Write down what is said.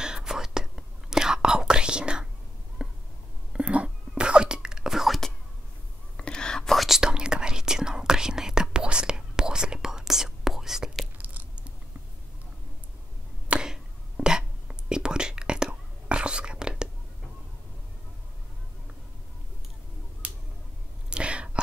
Вот. А Украина? Ну, вы хоть что мне говорите, но Украина это после было все после. Да, и борщ это русское блюдо.